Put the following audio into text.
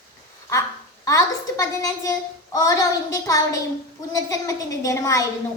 August 15 ഓരോ ഇന്ത്യക്കാരുടെയും പുനർജന്മത്തിന്റെ ദിനമായിരുന്നു.